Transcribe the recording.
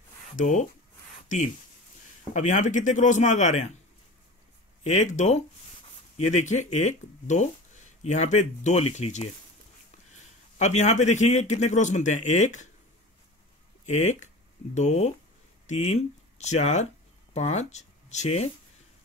2 3। अब यहां पे कितने क्रॉस मार्क आ रहे हैं, 1 2, ये देखिए 1 2, यहां पे 2 लिख लीजिए। अब यहां पे देखिए कितने क्रॉस बनते हैं, 1 1 2 3 4 5 6।